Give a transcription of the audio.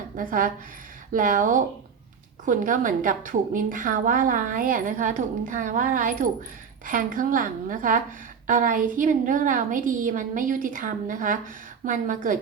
นะคะ แล้ว คุณก็เหมือนกับถูกนินทาว่าร้ายอะนะคะ ถูกนินทาว่าร้ายถูกแทงข้างหลังนะคะ อะไรที่เป็นเรื่องราวไม่ดีมันไม่ยุติธรรมนะคะ มันมาเกิด